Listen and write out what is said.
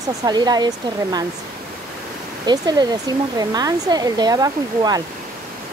A salir a este remance. Este le decimos remance, el de abajo igual.